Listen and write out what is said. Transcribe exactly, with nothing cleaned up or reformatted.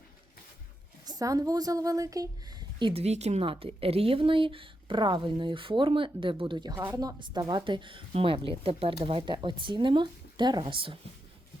Санвузол великий і дві кімнати рівної, правильної форми, де будуть гарно ставати меблі. Тепер давайте оцінимо терасу.